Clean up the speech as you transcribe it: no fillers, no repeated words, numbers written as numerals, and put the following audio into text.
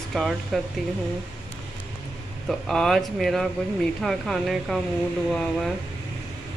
Start करती हूँ। तो आज मेरा कुछ मीठा खाने का मूड हुआ हुआ है।